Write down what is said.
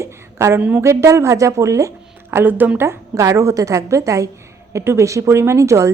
কারণ মুগের ডাল ভাজা পড়লে আলুর দমটা গাঢ় হতে থাকবে, তাই একটু বেশি পরিমাণই জল।